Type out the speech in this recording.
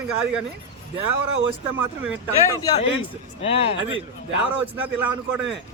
కాదు కానీ దేవరా వస్తే మాత్రం మేము అది దేవరా వచ్చిన తర్వాత ఇలా అనుకోవడమే.